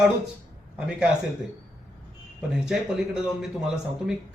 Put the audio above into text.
काढूच आम्ही काय असेल ते. पण ह्याच्याही पलीकडे जाऊन मी तुम्हाला सांगतो, मी.